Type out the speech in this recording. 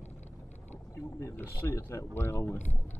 You won't be able to see it that well with